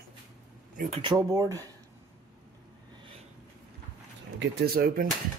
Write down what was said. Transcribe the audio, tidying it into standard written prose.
New control board. So we'll get this opened.